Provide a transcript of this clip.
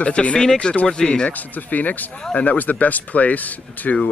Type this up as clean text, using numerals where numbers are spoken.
It's a phoenix towards the east. It's a phoenix, and that was the best place to